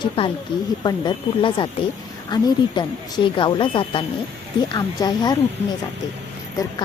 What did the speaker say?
पालखी ही पंढरपूरला जाते आणि रिटर्न शेगावला जाताना ती आमच्या ह्या रूटने जाते. तर.